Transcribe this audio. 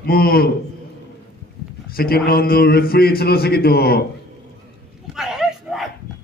Mu second round nu referee chü lashüketuo.